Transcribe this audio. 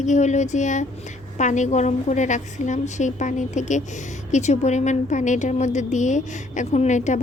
হলো যে পানি গরম করে রাখছিলাম, সেই পানি থেকে কিছু পরিমাণ পানি এটার মধ্যে দিয়ে এখন এটা।